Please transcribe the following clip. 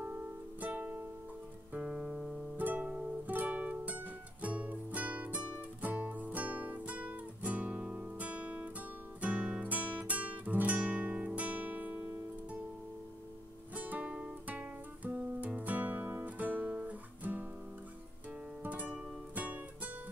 (no speech)